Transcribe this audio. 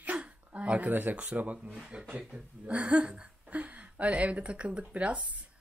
Aynen. Arkadaşlar kusura bakmayın. Öpecektim. Öyle evde takıldık biraz.